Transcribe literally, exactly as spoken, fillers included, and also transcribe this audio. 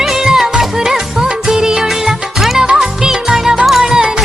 മധുര പൂഞ്ചിരിയുള്ള മണവാട്ടി മണവാളൻ.